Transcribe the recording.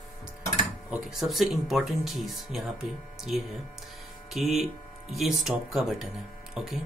Okay, सबसे important चीज़ यहाँ पे ये है कि ये स्टॉप का बटन है। ओके।